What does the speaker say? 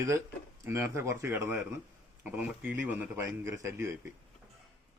ഇത് നേരത്തെ കുറച്ച് കിടന്നായിരുന്നു. അപ്പോൾ നമ്മുടെ കിളി വന്നിട്ട് ഭയങ്കര ശല്യമായിപ്പോയി.